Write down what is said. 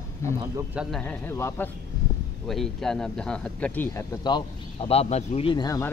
अब हम लोग चल रहे हैं वापस, वही क्या नाम जहाँ हथकटी है। बताओ अब आप मजदूरी में हैं हमारा।